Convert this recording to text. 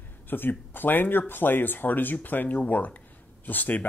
So if you plan your play as hard as you plan your work, you'll stay